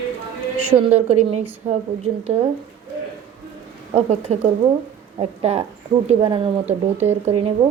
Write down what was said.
সুন্দর করে মিক্স হওয়া পর্যন্ত অপেক্ষা করব। একটা রুটি বানানোর মতো ডো তৈরি করে নেব।